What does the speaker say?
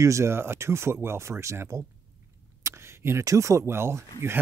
Use a 2-foot well, for example. In a 2-foot well, you